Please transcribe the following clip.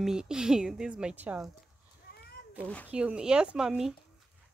Me, this is my child. Will kill me. Yes, mommy.